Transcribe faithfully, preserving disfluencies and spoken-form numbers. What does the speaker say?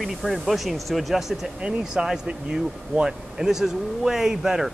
D printed bushings to adjust it to any size that you want. And this is way better.